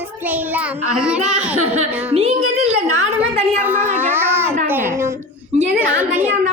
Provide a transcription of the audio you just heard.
அதுதான். நீங்க இல்ல, நானுமே தனியா இருந்தா கேட்க மாட்டாங்க. இங்க இருந்து நான் தனியா இருந்தா.